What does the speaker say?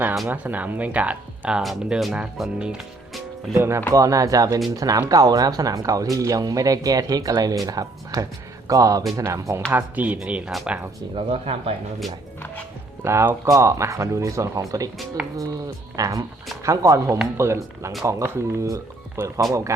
นามนะสนามแวนการ์ดเหมือนเดิมนะตอนนี้ เหมือนเดิมนะครับ ก็น่าจะเป็นสนามเก่านะครับ สนามเก่าที่ยังไม่ได้แก้เทคอะไรเลยนะครับ ก็เป็นสนามของภาคจีนนั่นเองนะครับโอเคเราก็ข้ามไปนะไม่เป็นไร แล้วก็มาดูในส่วนของตัวนี้ ครั้งก่อนผมเปิดหลังกล่องก็คือเปิดพร้อมกับ